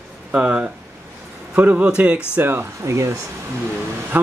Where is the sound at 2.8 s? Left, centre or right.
Right.